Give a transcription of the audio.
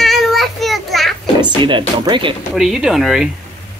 I see that. Don't break it. What are you doing, Ruri?